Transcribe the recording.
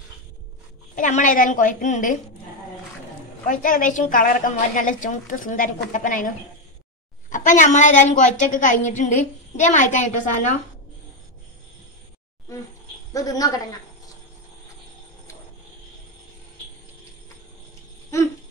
അപ്പൊ നമ്മളേതായാലും കുഴക്കുന്നുണ്ട്. കുഴച്ച ഏകദേശം കളറൊക്കെ മാറി നല്ല ചുമത്ത സുന്ദരൻ കുട്ടപ്പനായിരുന്നു. അപ്പൊ നമ്മളേതായാലും കുഴച്ചൊക്കെ കഴിഞ്ഞിട്ടുണ്ട്. ഇതേ മാറിക്കാൻ കേട്ടോ സാധനം. ഇത് തിന്നോക്കട്ടെ ഞാൻ.